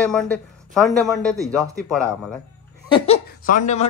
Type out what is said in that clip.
Monday, Sunday Monday त हिजो अस्ति पढायो मलाई। सन्डे।